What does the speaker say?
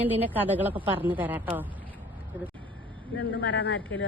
ഇതിന്റെ കഥകളൊക്കെ പറഞ്ഞു തരാട്ടോ. ഇതെന്ത് മരാന്ന് ആർക്കെങ്കിലും?